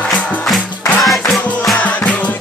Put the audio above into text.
Mais um ano.